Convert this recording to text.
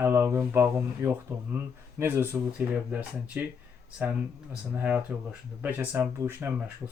Əlaqən, bağın yoxdur onun. Necə sübut eləyə bilərsən ki, sənin məsələn həyat yoldaşındır? Bəlkə sən bu işlə məşğulsan.